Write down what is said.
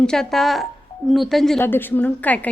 तुमच्या आता नूतन जिल्हाध्यक्ष म्हणून काय काय?